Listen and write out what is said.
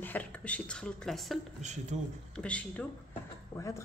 نحرك باش يتخلط العسل، باش يذوب. وعاد.